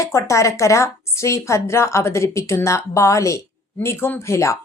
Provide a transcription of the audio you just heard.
കൊട്ടാരക്കര ശ്രീഭദ്ര അവതരിപ്പിക്കുന്ന ബാലെ നികുംഭില.